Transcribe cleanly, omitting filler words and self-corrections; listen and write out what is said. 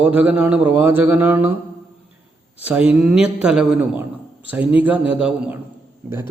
പ്രബോധകനാണ്, പ്രവാചകനാണ്, സൈന്യത്തലവനുമാണ്, സൈനിക നേതാവുമാണ്. അദ്ദേഹത്തെ.